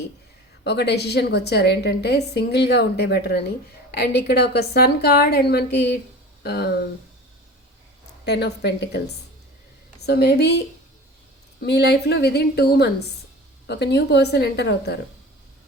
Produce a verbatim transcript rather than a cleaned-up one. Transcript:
ఒక డెసిషన్కి వచ్చారు ఏంటంటే సింగిల్గా ఉంటే బెటర్ అని. అండ్ ఇక్కడ ఒక sun card and మనకి Ten of Pentacles. So maybe మీ లైఫ్లో within two months ఒక new person enter అవుతారు.